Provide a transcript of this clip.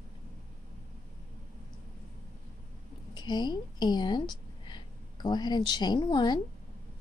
Okay, and go ahead and chain 1.